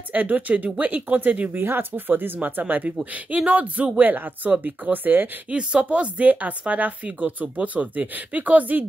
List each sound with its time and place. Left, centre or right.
0.1 s speech: right
1.5 s speech: right
2.0 s speech: right
3.3 s speech: right
4.0 s speech: right
5.5 s speech: right